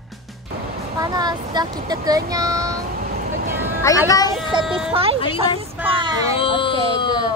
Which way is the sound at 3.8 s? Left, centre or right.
Centre.